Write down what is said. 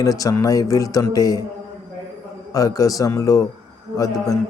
నేను చెన్నై వెళ్తుంటే ఆకాశంలో అద్భుతం.